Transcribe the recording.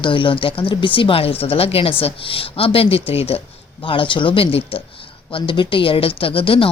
ಇಲ್ಲೋ ಅಂತ. ಯಾಕಂದ್ರೆ ಬಿಸಿ ಭಾಳ ಇರ್ತದಲ್ಲ ಗೆಣಸು. ಬೆಂದಿತ್ತು ರೀ ಇದು, ಭಾಳ ಚಲೋ ಬೆಂದಿತ್ತು. ಒಂದು ಬಿಟ್ಟು ಎರಡು ತೆಗೆದು ನಾವು.